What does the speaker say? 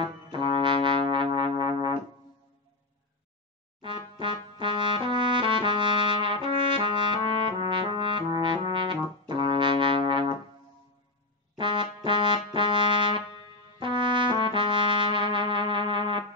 (no speech)